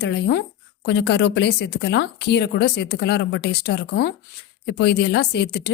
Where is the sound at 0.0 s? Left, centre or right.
Left.